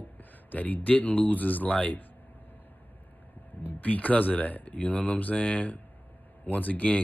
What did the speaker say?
that he didn't lose his life because of that. You know what I'm saying? Once again,